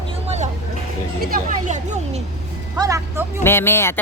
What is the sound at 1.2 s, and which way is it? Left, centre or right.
Speech, right.